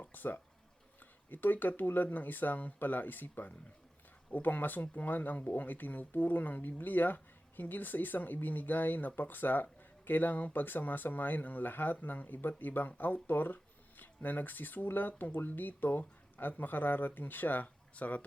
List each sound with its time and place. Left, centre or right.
0.0 s speech: left